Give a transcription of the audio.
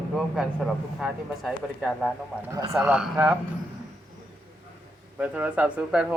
ร่วมกันสำหรับลูกค้าที่มาใช้บริการร้านน้องหมาน้องหมาซาลอนครับ เบอร์โทรศัพท์ 086